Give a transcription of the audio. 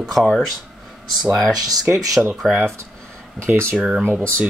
Cars slash escape shuttlecraft in case your mobile suit